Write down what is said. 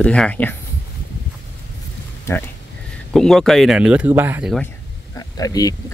Thứ hai nhé. Đấy. Cũng có cây là nứa thứ ba rồi các bác. Tại vì.